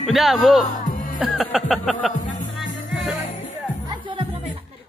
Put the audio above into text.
Udah, Bu.